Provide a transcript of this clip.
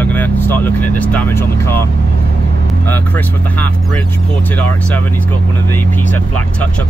I'm going to start looking at this damage on the car. Chris with the half bridge ported RX-7, he's got one of the PZ black touch-up.